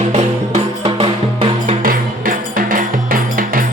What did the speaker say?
(no speech)